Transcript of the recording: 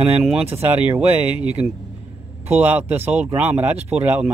And then once it's out of your way, you can pull out this old grommet. I just pulled it out with my